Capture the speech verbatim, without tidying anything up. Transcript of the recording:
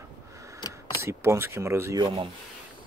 с японским разъемом.